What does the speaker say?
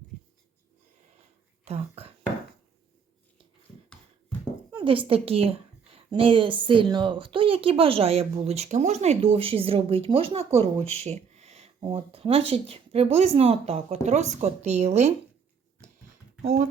Так. Ну, десь такі не сильно, хто які бажає булочки, можна й довші зробити, можна коротші. От, значить, приблизно отак от розкотили. От.